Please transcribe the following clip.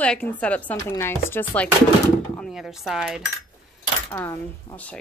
I can set up something nice just like that on the other side. I'll show